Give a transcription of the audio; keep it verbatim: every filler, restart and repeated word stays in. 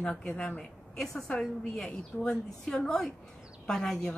Sino que dame esa sabiduría y tu bendición hoy para llevar.